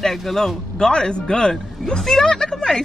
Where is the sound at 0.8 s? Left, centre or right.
Left.